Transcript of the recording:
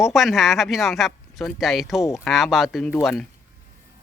6,500ครับพี่น้องครับ สนใจโทรหาบ่าวตึงด่วน